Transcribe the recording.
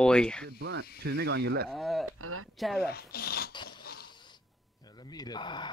Oi. The blunt to the nigga on your left. Sheriff. Yeah, let me eat it.